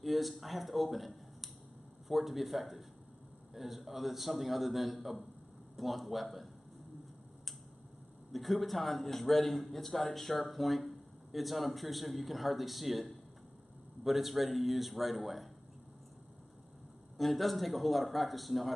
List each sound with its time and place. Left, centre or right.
0.0 s a man's voice: centre
8.3 s a man's voice: centre
17.2 s a man's voice: centre